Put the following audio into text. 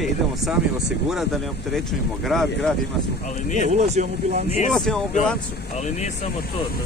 Idemo sami osigurati da ne opterećujemo grad, grad ima svu. Ali nije, Ulazi vam u bilancu. Ulazi vam u bilancu. Ali nije samo to.